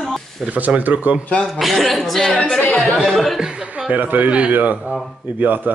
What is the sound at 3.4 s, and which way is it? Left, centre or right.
Chuckle, right.